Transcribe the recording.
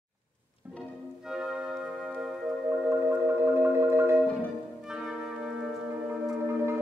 (no speech)